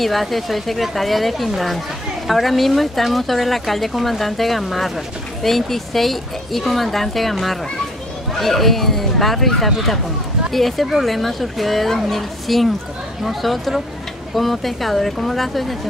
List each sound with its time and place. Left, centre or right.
0.0 s speech: centre